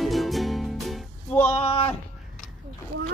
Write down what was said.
Why?